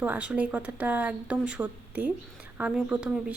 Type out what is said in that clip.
তো আসলে এই কথাটা একদম সত্যি। আমিও প্রথমে।